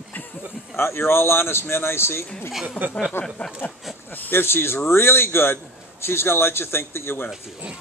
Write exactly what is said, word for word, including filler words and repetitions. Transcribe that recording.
Uh, you're all honest men, I see. If she's really good, she's gonna let you think that you win a few.